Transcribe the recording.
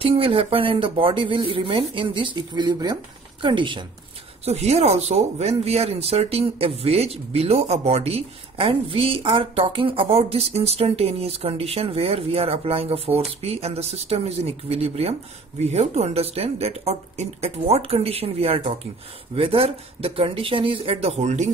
Will happen and the body will remain in this equilibrium condition. So here also, when we are inserting a wedge below a body and we are talking about this instantaneous condition where we are applying a force P and the system is in equilibrium, we have to understand that at what condition we are talking, whether the condition is at the holding